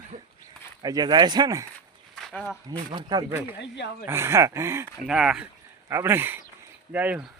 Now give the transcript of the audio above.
આજે જાય છે ને એ પ્રકાશભાઈ. ના, આપણે ગાયો.